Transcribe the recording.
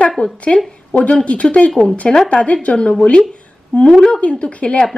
করছেন, ওজন কিছুতেই কমছে না, তাদের জন্য বলি মূলো কিন্তু খেলে আপনার।